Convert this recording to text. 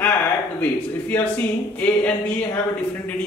Add the weight. So if you are seeing A and B have a different